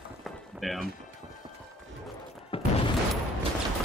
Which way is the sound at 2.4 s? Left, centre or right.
Left.